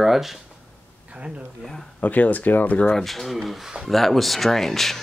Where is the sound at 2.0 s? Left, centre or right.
Left.